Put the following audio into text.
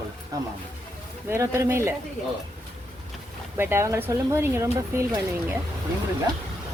ஆமாம் ஆமாம். வேற ஒருத்தருமே இல்லை. பட் அவங்கள சொல்லும்போது நீங்கள் ரொம்ப ஃபீல் பண்ணுவீங்க. நீங்களும் இல்லை.